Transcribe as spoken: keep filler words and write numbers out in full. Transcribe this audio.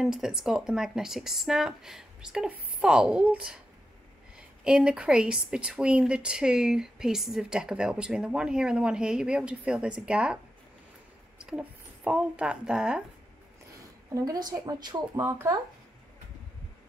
That's got the magnetic snap. I'm just going to fold in the crease between the two pieces of Decovil, between the one here and the one here. You'll be able to feel there's a gap. I'm just going to fold that there, and I'm going to take my chalk marker.